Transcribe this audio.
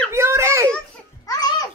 Beauty!